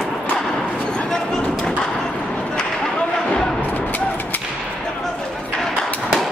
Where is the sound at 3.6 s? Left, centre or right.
Left.